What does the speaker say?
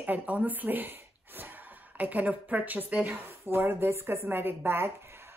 And honestly, I kind of purchased it for this cosmetic bag.